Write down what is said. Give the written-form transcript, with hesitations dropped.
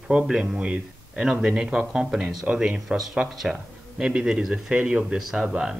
Problem with any of the network components or the infrastructure. Maybe there is a failure of the server.